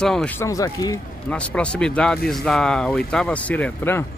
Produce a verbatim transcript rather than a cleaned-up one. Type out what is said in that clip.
Então, estamos aqui nas proximidades da oitava Ciretran.